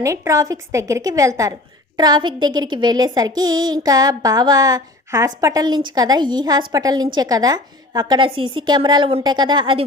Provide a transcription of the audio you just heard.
Traffics దగ్గరికి వెళ్తారు. Traffic దగ్గరికి వెళ్ళేసరికి ఇంకా బావ హాస్పిటల్ నుంచి కదా, ఈ హాస్పిటల్ నుంచే కదా, అక్కడ సీసీ కెమెరాలు ఉంటాయి కదా, అది.